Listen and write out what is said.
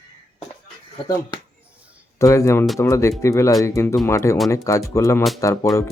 খতম। তো গাইস, যেমনটা তোমরা দেখতে পেলে, আজকে কিন্তু মাঠে অনেক কাজ করলাম আর তারপরেও।